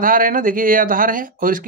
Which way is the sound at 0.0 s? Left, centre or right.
Right.